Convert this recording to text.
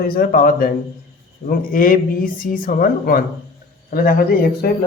হিসাবে পাওয়ার দেয়নি এবং A B C সমান 1। তাহলে দেখো যে x Y plus.